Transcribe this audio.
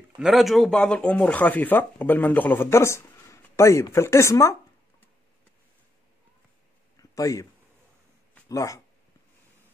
نراجعوا بعض الأمور الخفيفة قبل ما ندخلوا في الدرس. طيب في القسمة، طيب لاحظ.